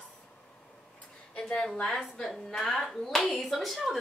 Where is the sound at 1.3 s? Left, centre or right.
Left.